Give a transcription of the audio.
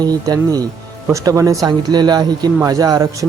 त्यांनी स्पष्टपणे सांगितलेले आहे की माझ्या आरक्षण.